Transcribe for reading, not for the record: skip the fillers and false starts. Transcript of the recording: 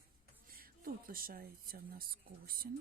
Тут лишається у нас косинус.